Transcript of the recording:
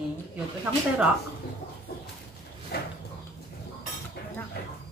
Yo terus aku terok. Enak.